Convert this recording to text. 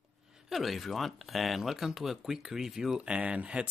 Hello everyone, and welcome to a quick review and head